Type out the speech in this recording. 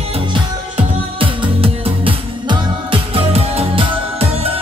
(no speech)